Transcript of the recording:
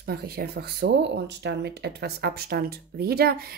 Mache ich einfach so und dann mit etwas Abstand wieder.